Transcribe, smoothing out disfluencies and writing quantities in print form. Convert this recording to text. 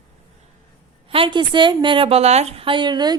Herkese merhabalar. Hayırlı